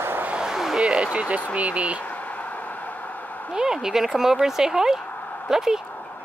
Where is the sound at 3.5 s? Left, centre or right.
Centre.